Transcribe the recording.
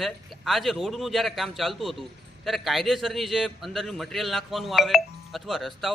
કે આ જે રોડનું જ્યારે કામ ચાલતું હતું ત્યારે કાયદેસરની જે અંદરનું મટીરિયલ નાખવાનું આવે અથવા રસ્તાઓ.